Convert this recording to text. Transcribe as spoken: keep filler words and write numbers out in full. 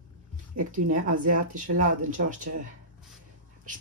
E këtyne asiatische Laden që është që.